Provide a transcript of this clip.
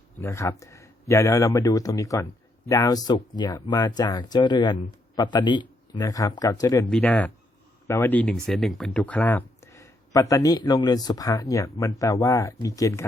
นะครับ เดี๋ยวเรามาดูตรงนี้ก่อน ดาวศุกร์เนี่ยมาจากเจ้าเรือนปัตตนินะครับ กับเจ้าเรือนวินาศ แปลว่าดีหนึ่งเสียหนึ่งเป็นทุกขลาภ ปัตตนิลงเรือนสุภะเนี่ยมันแปลว่ามีเกณฑ์การ